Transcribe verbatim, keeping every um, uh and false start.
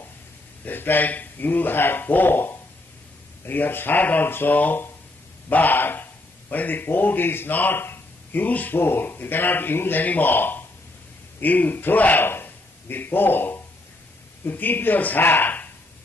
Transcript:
Just like you have coat, you have shirt also, but when the coat is not useful, you cannot use anymore, you throw away the coat, you keep your shirt.